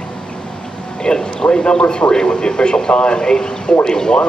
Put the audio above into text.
In parade number 3 with the official time 8:41.